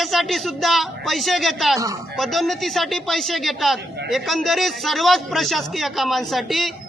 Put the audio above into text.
साठी सुद्धा पैसे घेतात, पदोन्नतीसाठी पैसे घेतात. एकंदरीत सर्वच प्रशासकीय कामांसाठी.